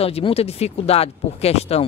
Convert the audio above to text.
De muita dificuldade por questão.